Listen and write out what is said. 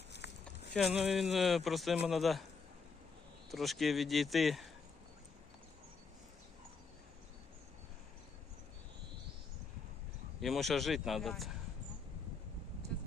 Ще, ну він просто йому треба трошки відійти. Йому ще жити треба.